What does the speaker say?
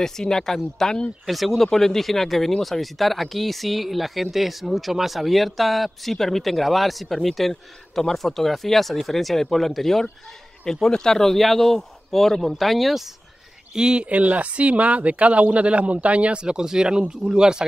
De Zinacantán, el segundo pueblo indígena que venimos a visitar. Aquí sí la gente es mucho más abierta, sí permiten grabar, sí permiten tomar fotografías, a diferencia del pueblo anterior. El pueblo está rodeado por montañas y en la cima de cada una de las montañas lo consideran un lugar sagrado.